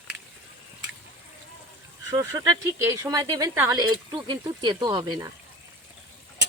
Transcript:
সর্ষেটা ঠিক এই সময় দেবেন, তাহলে একটু কিন্তু তেতো হবে না।